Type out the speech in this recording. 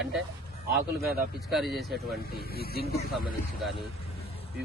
అంటే ఆకుల మీద పిచికారీ చేసేటువంటి ఈ జింకుకు సంబంధించి కానీ.